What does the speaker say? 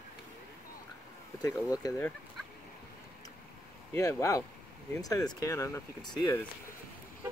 We'll take a look at there. Yeah, wow. The inside of this can, I don't know if you can see it. It's